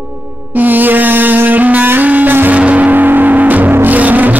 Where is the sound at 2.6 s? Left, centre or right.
Right.